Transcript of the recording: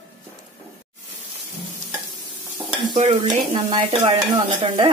ഇപ്പോൾ ഉള്ളി നന്നായിട്ട് വഴന്നു വന്നിട്ടുണ്ട്.